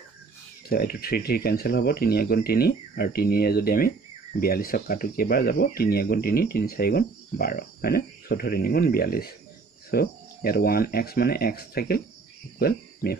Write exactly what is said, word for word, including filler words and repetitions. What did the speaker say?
চ' এইটো three three cancel হ'ব, তিনি এগুণ তিনি, আৰু তিনিৰে যদি আমি বিয়াল্লিছক কাটো কেইবাৰ যাব? তিনি এগুণ তিনি, তিনি চাৰি গুণ বাৰ, হয়নে? চৈধ্য তিনি গুণ বিয়াল্লিছ। চ' ইয়াত ওৱান এক্স মানে এক্স থাকিল, ইকুৱেল। আমি।